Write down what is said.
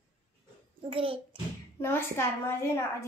Great. नमस्कार, माझे नाव.